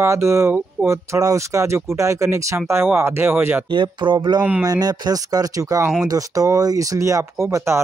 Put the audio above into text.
बाद वो थोड़ा उसका जो कुटाई करने की क्षमता है वो आधे हो जाती है। ये प्रॉब्लम मैंने फेस कर चुका हूँ दोस्तों, इसलिए आपको बता।